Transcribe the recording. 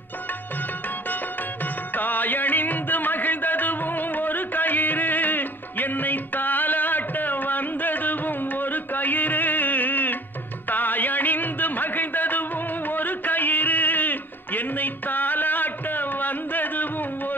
தாயணிந்து மகிழ்ந்ததுவும் ஒரு கயிறு, என்னை தாலாட்ட வந்ததுவும் ஒரு கயிறு. தாயணிந்து மகிழ்ந்ததுவும் ஒரு கயிறு, என்னை தாலாட்ட வந்ததுவும்.